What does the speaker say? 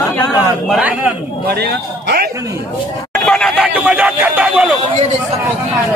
बनाता है कि मजाक करता है वो लोग।